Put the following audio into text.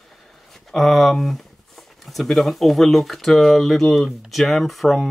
It's a bit of an overlooked little gem from